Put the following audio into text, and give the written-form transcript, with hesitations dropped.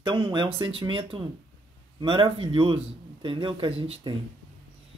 Então é um sentimento maravilhoso, entendeu? Que a gente tem.